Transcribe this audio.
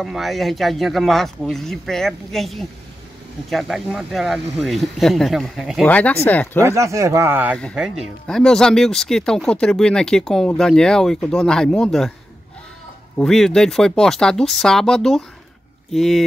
Mais, a gente adianta mais as coisas de pé, porque a gente já está desmantelado do joelho. Vai dar certo, vai dar certo, vai, com fé em Deus. Aí, meus amigos que estão contribuindo aqui com o Daniel e com a Dona Raimunda, o vídeo dele foi postado sábado e